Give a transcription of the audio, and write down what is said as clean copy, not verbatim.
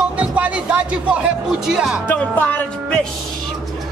Não tem qualidade, vou repudiar. Então para de peixe.